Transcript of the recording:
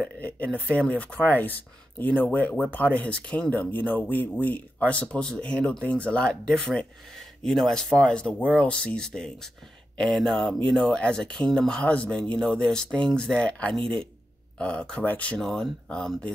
In the family of Christ, you know, we're part of his kingdom. You know, we are supposed to handle things a lot different, you know, as far as the world sees things. And, you know, as a kingdom husband, you know, there's things that I needed correction on.